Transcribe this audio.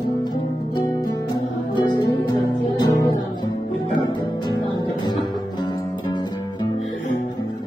(no speech)